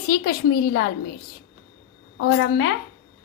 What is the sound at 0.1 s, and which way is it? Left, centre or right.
Speech, left.